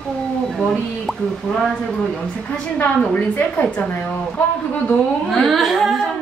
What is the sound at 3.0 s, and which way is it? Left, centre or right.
Speech, left.